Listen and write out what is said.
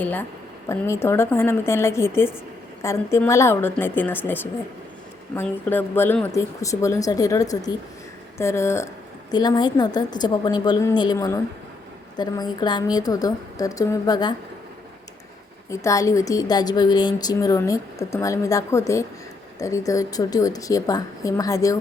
गेला. पण मी थोडं का होईना मी त्यांना घेतेच, कारण ते मला आवडत नाही ते नसल्याशिवाय. मग इकडं बलून होते, खुशी बलूनसाठी रडत होती. तर तिला माहीत नव्हतं तिच्या पप्पांनी बलून नेले म्हणून. तर मग इकडं आम्ही येत होतो. तर तुम्ही बघा, इथं आली होती दाजीबा वीर यांची मिरवणूक. तर तुम्हाला मी दाखवते. तर इथं छोटी होती. हे पहा, हे महादेव.